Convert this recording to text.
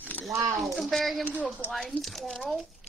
Wow. Comparing him to a blind squirrel.